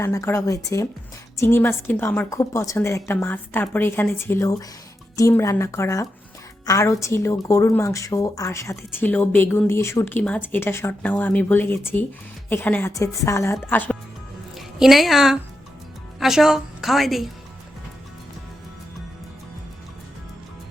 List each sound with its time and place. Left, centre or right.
0.0 s a woman's voice: centre